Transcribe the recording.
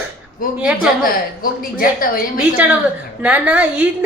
કોક દી એકલો જાતા હોય એમાં બિચારો, ના ના, ઈ જ.